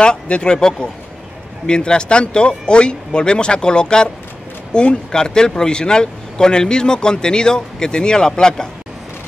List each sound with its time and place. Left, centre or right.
0.0 s speech: centre